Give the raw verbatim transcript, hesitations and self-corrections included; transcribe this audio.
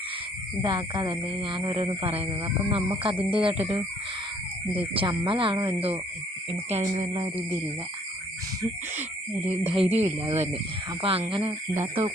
ഇതാക്കാതല്ലേ ഞാനോരോന്ന് പറയുന്നത്. അപ്പം നമുക്കതിന്റേതായിട്ടൊരു എന്ത് ചമ്മലാണോ എന്തോ, എനിക്കതിനുള്ള ഒരിതില്ല, ഒരു ധൈര്യമില്ല അത് തന്നെ. അപ്പോൾ അങ്ങനെ ഇല്ലാത്ത.